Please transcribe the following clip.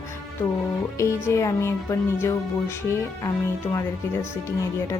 তো এই যে আমি একবার নিজেও বসে আমি তোমাদেরকে জাস্ট সিটিং এরিয়াটা।